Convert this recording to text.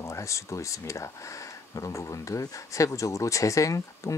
할 수도 있습니다. 이런 부분들 세부적으로 재생.